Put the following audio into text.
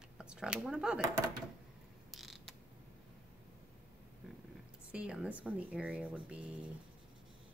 Let's try the one above it. See, on this one, the area would be